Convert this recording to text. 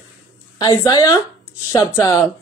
Isaiah chapter.